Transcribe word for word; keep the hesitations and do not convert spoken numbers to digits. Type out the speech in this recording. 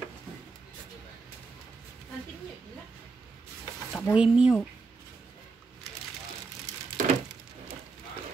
Nanti mute je lah. Tak boleh mute.